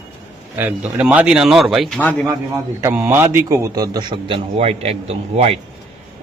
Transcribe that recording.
একদম। এটা মাদি না নর ভাই? মাদি, মাদি, মাদি। এটা মাদি কবুতর দর্শক দেন, হোয়াইট, একদম হোয়াইট।